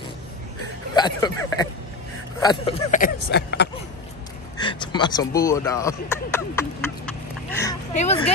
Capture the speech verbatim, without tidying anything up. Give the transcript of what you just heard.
About to pass, about to pass out. Talking about some bulldog. He was good.